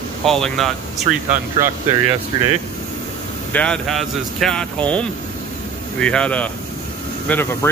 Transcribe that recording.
Hauling that 3-ton truck there yesterday. Dad has his cat home. We had a bit of a break.